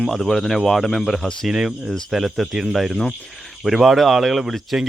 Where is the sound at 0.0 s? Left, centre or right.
Centre.